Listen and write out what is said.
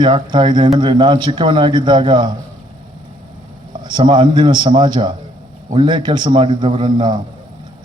ಆಗ್ತಾ ಇದೆ ಅಂದರೆ, ನಾನು ಚಿಕ್ಕವನಾಗಿದ್ದಾಗ ಅಂದಿನ ಸಮಾಜ ಒಳ್ಳೆಯ ಕೆಲಸ ಮಾಡಿದ್ದವರನ್ನು.